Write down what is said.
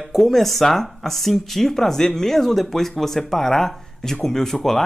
Começar a sentir prazer mesmo depois que você parar de comer o chocolate.